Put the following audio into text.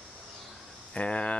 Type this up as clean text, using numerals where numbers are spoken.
And